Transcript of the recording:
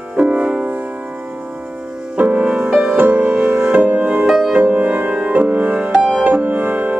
(no speech)